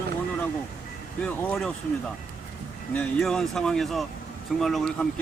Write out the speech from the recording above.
오느라고 어렵습니다. 네, 이런 상황에서 정말로 우리 함께.